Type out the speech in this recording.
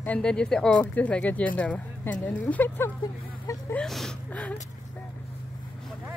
And then you say, oh, just like a general. And then we made something.